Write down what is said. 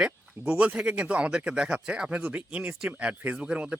Google থেকে কিন্তু আমাদেরকে দেখাচ্ছে, আপনি যদি in stream add ফেসবুকের মধ্যে